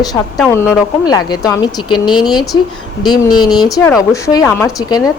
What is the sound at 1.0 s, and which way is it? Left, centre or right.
Speech, centre.